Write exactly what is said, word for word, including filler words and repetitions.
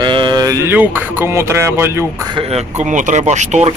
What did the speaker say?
Е, люк, кому треба люк, е, кому треба шторки.